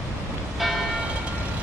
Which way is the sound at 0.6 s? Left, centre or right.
Centre.